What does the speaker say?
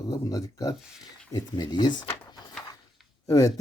Buna dikkat etmeliyiz. Evet.